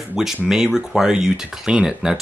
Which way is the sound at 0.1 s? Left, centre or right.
Centre.